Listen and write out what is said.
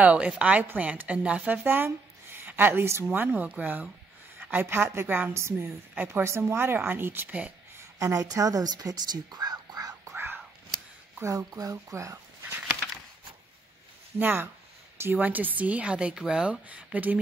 If I plant enough of them, at least one will grow. I pat the ground smooth. I pour some water on each pit, and I tell those pits to grow, grow, grow, grow, grow, grow. Now, do you want to see how they grow? Badimi.